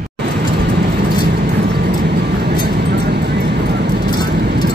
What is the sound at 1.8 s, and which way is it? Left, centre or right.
Vehicle, right.